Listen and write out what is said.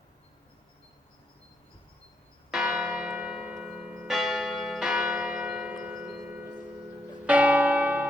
(no speech)